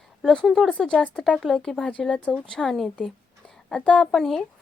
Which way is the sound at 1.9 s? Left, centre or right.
Left.